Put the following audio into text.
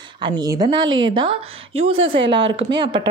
And இதனாலேயே தான் users எல்லாருக்குமே அப்போ.